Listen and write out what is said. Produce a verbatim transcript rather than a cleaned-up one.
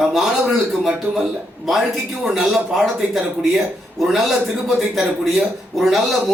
மாணவர்களுக்கு மட்டுமல்ல, வாழ்க்கைக்கு ஒரு நல்ல பாடத்தை தரக்கூடிய, ஒரு நல்ல திருப்பத்தை தரக்கூடிய, ஒரு நல்ல.